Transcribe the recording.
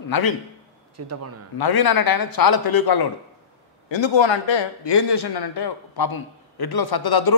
నవీన్ చింతపండు. నవీన్ అనేట ఆయన చాలా తెలివి కల్లోడు. ఎందుకు అని అంటే ఏం చేసిండనంటే పాపం ఎట్లా సత్తదద్దురు.